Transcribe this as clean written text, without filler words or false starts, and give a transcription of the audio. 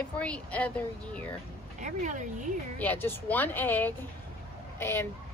Every other year. Every other year? Yeah, just one egg, and